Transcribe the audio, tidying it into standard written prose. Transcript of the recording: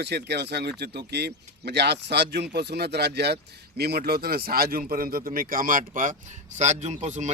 शेतकऱ्यांना सांगू इच्छितो की म्हणजे आज 7 जूनपासूनच राज्यात, मी म्हटलं होतं ना 6 जूनपर्यंत तुम्ही कामं आटपा, 7 जूनपासून.